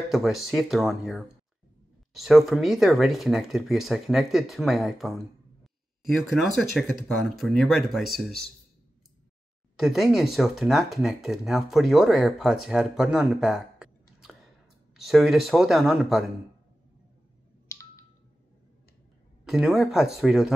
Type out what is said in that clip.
The list, see if they're on here. So for me, they're already connected because I connected to my iPhone. You can also check at the bottom for nearby devices. The thing is, though, if they're not connected, now for the older AirPods, you had a button on the back. So you just hold down on the button. The new AirPods 3 though don't